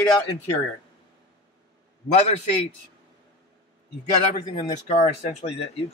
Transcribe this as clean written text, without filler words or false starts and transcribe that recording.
Out interior. Leather seats. You've got everything in this car essentially that you